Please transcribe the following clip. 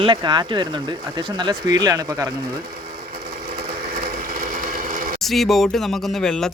നല്ല കാറ്റ് വരുന്നുണ്ട്. അത്യാവശ്യം നല്ല സ്പീഡിലാണ് ഇപ്പോൾ കറങ്ങുന്നത്. ഈ ബോട്ട് നമുക്കൊന്ന് വെള്ളത്തിൽ.